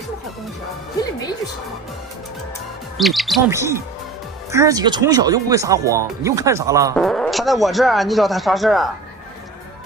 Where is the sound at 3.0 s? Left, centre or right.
Centre.